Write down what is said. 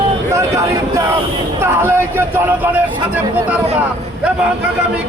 তার গাড়ির দাম, তাহলে এই যে জনগণের সাথে প্রতারণা এবং আগামী।